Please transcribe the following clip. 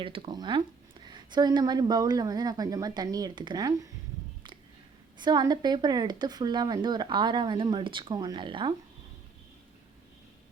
எடுத்துக்கோங்க. ஸோ இந்த மாதிரி பவுலில் வந்து நான் கொஞ்சமாக தண்ணி எடுத்துக்கிறேன். ஸோ அந்த பேப்பரை எடுத்து ஃபுல்லாக வந்து ஒரு ஆறாக வந்து மடிச்சுக்கோங்க நல்லா.